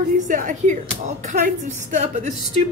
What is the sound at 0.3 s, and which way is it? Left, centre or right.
A woman's voice, right.